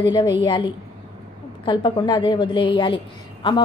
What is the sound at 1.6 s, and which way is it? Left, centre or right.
A woman's voice, centre.